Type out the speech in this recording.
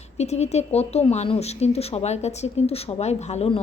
পৃথিবীতে কত মানুষ, কিন্তু সবার কাছে কিন্তু সবাই ভালো নয়।